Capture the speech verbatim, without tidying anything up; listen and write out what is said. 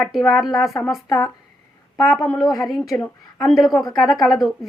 అట్టివార్ల సమస్త పాపములు హరించును. అందులకు ఒక కథ కలదు.